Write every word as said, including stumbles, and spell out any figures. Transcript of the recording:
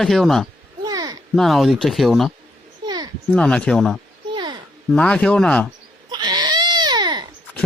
খেও না। না না, ওদিকটা খেও না। না না, খেও না। না, খেও না।